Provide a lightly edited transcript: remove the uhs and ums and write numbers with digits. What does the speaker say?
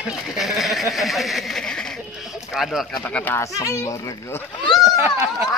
Ada kata-kata asem bareng.